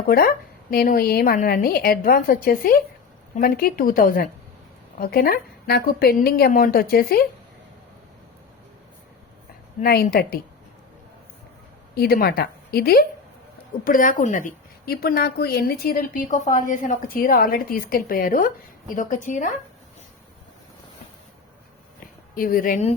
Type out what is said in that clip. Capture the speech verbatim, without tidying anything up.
కూడా నేను ఏమన్నాను, అడ్వాన్స్ వచ్చేసి మనకి టూ థౌజండ్, ఓకేనా? నాకు పెండింగ్ అమౌంట్ వచ్చేసి నైన్ థర్టీ. ఇది మాట, ఇది ఇప్పుడు దాకా ఉన్నది. ఇప్పుడు నాకు ఎన్ని చీరలు పీకో ఫాల్ చేశాను? ఒక చీర ఆల్రెడీ తీసుకెళ్ళిపోయారు. ఇదొక చీర, ఇవి రెండు.